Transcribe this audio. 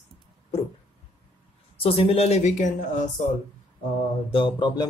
Proved. So similarly, we can solve the problem.